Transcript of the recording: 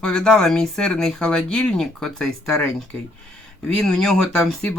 Розповідала, мій сирний холодильник, оцей старенький, він в нього там всі.